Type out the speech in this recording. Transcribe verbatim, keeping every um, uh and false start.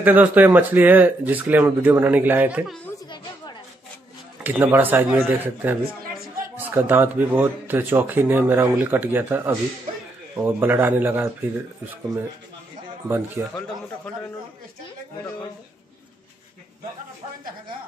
दोस्तों ये मछली है जिसके लिए हम वीडियो बनाने के लिए आए थे। कितना बड़ा साइज में देख सकते हैं अभी। इसका दांत भी बहुत चौकीन है, मेरा उंगली कट गया था अभी और ब्लड आने लगा, फिर इसको मैं बंद किया।